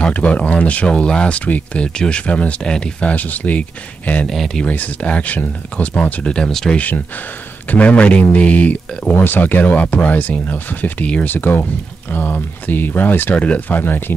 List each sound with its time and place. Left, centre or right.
0.1 s speech: centre
4.3 s speech: centre
4.6 s speech: centre